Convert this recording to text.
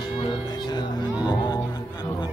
Written long ago.